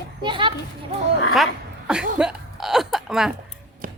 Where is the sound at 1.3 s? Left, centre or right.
Centre.